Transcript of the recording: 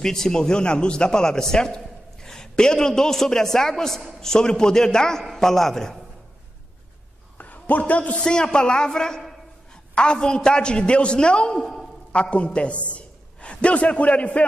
Espírito se moveu na luz da palavra, certo? Pedro andou sobre as águas, sobre o poder da palavra. Portanto, sem a palavra, a vontade de Deus não acontece. Deus quer curar enfermos.